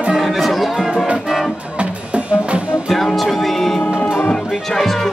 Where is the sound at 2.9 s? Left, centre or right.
Centre.